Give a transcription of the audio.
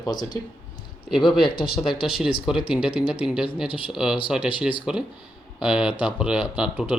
Positive. এভাবে একটার সাথে একটা সিরিজ করে তিনটা তিনটা তিনটা তিনটা ছয়টা সিরিজ করে তারপরে আপনার টোটাল।